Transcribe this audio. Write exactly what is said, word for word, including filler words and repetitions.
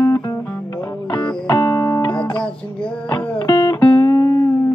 Oh yeah, my dancing girl.